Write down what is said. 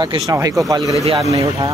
कृष्णा भाई को कॉल करी थी यार, नहीं उठाया।